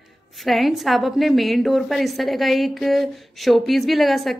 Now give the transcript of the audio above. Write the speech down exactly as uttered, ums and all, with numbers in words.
Friends, आप अपने main door पर इस तरह का एक शो पीस भी लगा सकते।